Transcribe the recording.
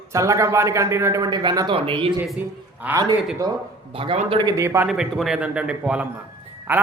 చల్లకవ్వానికి అంటినటువంటి వెన్నతో నెయ్యి చేసి ఆ నేతితో భగవంతుడికి దీపాన్ని పెట్టుకునేదంటండి పోలమ్మ. అలా.